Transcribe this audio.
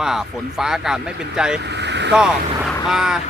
ว่าฝนฟ้าอากาศไม่เป็นใจ ก็มา